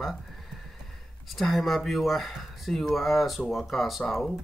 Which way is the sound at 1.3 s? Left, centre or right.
Centre.